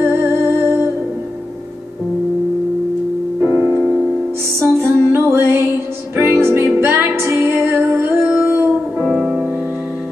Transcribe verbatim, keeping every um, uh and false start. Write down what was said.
Something always brings me back to you.